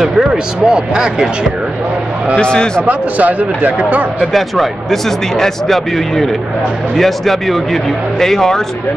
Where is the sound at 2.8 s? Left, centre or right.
Right.